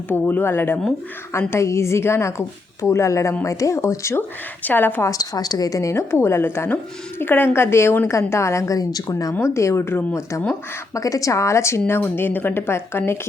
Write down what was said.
పువ్వులు అల్లడము అంత ఈజీగా నాకు పూలు అల్లడం అయితే వచ్చు. చాలా ఫాస్ట్గా అయితే నేను పువ్వులు అల్లుతాను. ఇక్కడ ఇంకా దేవునికి అంతా అలంకరించుకున్నాము. దేవుడి రూమ్ మొత్తము మాకైతే చాలా చిన్నగా ఉంది, ఎందుకంటే పక్కనే.